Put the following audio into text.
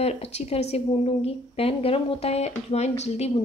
अच्छी तरह से भून लूँगी। पैन गर्म होता है, अजवाइन जल्दी भुन।